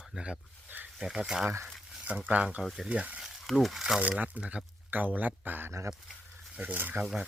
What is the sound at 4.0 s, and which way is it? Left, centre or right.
Speech, right.